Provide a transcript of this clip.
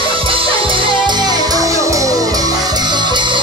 真济咧，哎呦！